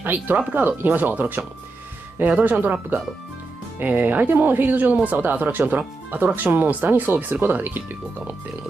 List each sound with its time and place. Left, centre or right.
0.0 s speech: right